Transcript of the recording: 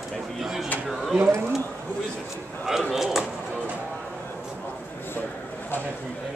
He's usually here early. You know what I mean? Who is it? I don't know.